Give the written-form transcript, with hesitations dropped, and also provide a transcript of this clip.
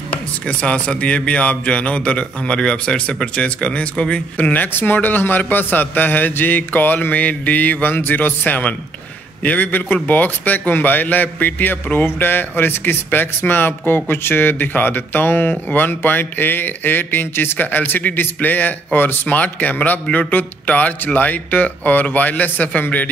इसके साथ साथ ये भी आप जो है ना उधर हमारी वेबसाइट से परचेज़ कर लें इसको भी। तो नेक्स्ट मॉडल हमारे पास आता है जी call me D107। ये भी बिल्कुल box pack mobile है, PT approved है और इसकी स्पेक्स मैं आपको कुछ दिखा देता हूँ। 1.8 इंच इसका LCD display है और smart camera, Bluetooth, torch light और wireless FM radio।